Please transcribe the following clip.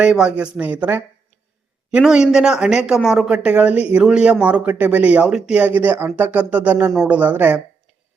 ಆಗಿ ಸ್ನೇಹಿತರೆ. ಇನ್ನು ಇಂದಿನ ಅನೇಕ ಮಾರುಕಟ್ಟೆಗಳಲ್ಲಿ ಈರುಳ್ಳಿಯ ಮಾರುಕಟ್ಟೆ ಬೆಲೆ ಯಾವ ರೀತಿಯಾಗಿದೆ ಅಂತಕ್ಕಂಥದ್ದನ್ನು ನೋಡೋದಾದ್ರೆ,